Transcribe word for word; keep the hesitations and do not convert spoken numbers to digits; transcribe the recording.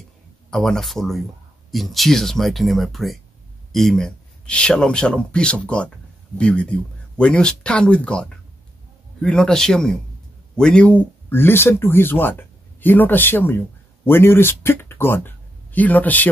I want to follow you. In Jesus' mighty name I pray. Amen. Shalom, shalom. Peace of God be with you. When you stand with God, He will not ashame you. When you listen to His word, He will not ashame you. When you respect God, He will not ashame.